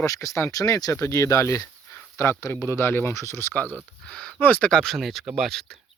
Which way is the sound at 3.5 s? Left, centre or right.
Centre.